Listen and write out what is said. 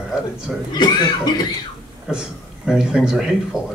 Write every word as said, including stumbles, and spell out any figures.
It's a, it's a good thing, because many things are hateful.